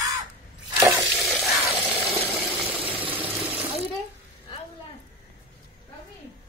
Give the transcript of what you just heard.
I ରେ।